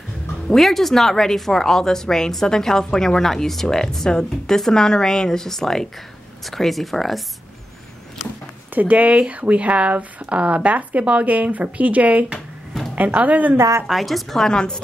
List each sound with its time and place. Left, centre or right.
0.5 s speech: centre
8.7 s speech: right
13.6 s a woman's voice: right
13.8 s speech: centre